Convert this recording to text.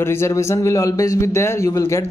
Reservation will always be there, you will get.